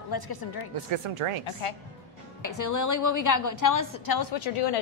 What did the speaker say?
Let's get some drinks. Let's get some drinks. Okay. So Lily, what we got going? Tell us what you're doing.